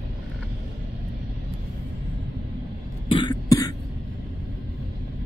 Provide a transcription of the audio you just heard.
(no speech)